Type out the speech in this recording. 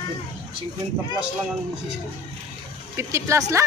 50 plus lang ang misis ko. 50 plus lang?